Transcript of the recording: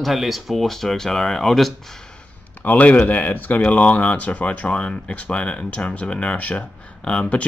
Take less force to accelerate. I'll leave it at that. It's going to be a long answer if I try and explain it in terms of inertia. But